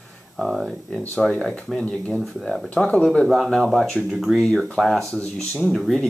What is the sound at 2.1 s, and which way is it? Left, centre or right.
Speech, centre.